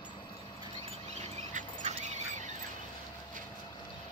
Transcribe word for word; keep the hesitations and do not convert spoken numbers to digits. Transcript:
(no speech)